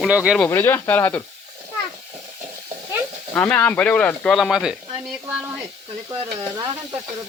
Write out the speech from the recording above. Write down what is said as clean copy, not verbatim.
ઓલો કેરબો ભરે જો તારા હાથુર. અમે આમ ભરે ઓલા ટોલા માથે. આમ એકવાનો હે, ઘડીક વાર રાખે ને પછી.